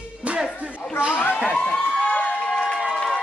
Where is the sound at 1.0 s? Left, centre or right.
Right.